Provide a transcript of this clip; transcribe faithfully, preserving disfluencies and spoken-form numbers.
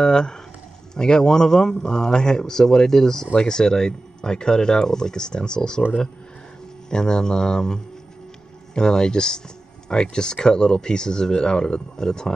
Uh, I got one of them. Uh, I had, so what I did is, like I said, I, I cut it out with like a stencil, sorta, and then um, and then I just I just cut little pieces of it out at a, at a time.